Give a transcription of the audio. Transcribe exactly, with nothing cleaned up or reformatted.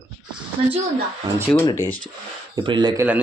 మంచిగా ఉందా? మంచిగా ఉంది టేస్ట్. ఇప్పుడు ఇళ్ళకెళ్ళి అన్ని.